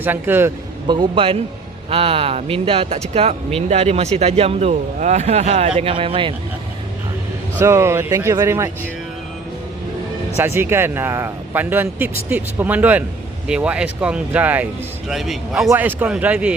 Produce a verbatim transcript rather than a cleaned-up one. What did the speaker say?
Sangka beruban, ah, minda tak cekap, minda dia masih tajam tu. Ah, jangan main-main. So, thank you very much. Saksikan uh, panduan tips-tips pemanduan di Y S Kong Drives. Driving. Ah, Y S Kong Driving.